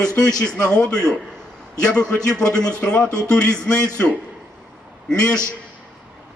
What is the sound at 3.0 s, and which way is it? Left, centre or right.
Speech, right.